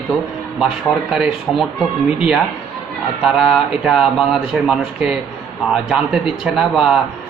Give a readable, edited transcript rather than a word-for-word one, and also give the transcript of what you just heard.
বা সরকারের সমর্থক মিডিয়া তারা এটা বাংলাদেশের মানুষকে জানতে দিচ্ছে না বা।